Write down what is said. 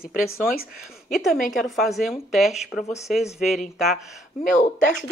Impressões e também quero fazer um teste para vocês verem, tá? Meu teste.